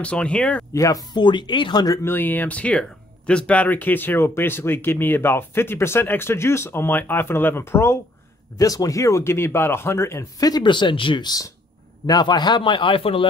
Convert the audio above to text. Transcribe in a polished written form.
On here, you have 4,800 milliamps here. This battery case here will basically give me about 50% extra juice on my iPhone 11 Pro. This one here will give me about 150% juice. Now, if I have my iPhone 11